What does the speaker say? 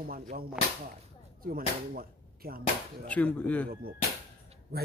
One woman call. See woman, woman can't move. Tremble, yeah. Right.